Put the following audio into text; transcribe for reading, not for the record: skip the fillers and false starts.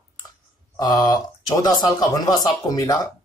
14 साल का वनवास आपको मिला।